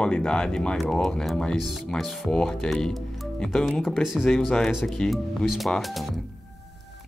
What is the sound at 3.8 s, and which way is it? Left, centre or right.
Speech, centre.